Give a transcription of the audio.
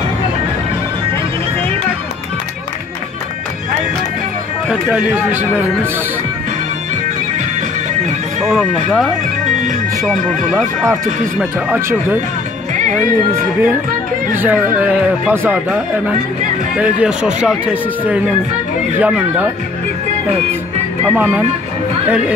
Kendinize iyi bakın. Evet değerli izleyicilerimiz, horonla da son buldular. Artık hizmete açıldı. Gördüğünüz gibi bize pazarda hemen belediye sosyal tesislerinin yanında, evet, tamamen el